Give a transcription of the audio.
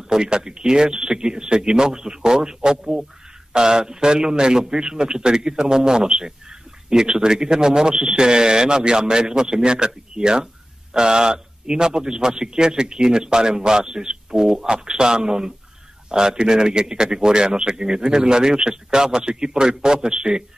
Πολυκατοικίες, σε κοινόχρηστους χώρους όπου θέλουν να υλοποιήσουν εξωτερική θερμομόνωση. Η εξωτερική θερμομόνωση σε ένα διαμέρισμα, σε μια κατοικία, είναι από τις βασικές εκείνες παρεμβάσεις που αυξάνουν την ενεργειακή κατηγορία ενός ακινήτου. Είναι δηλαδή ουσιαστικά βασική προϋπόθεση.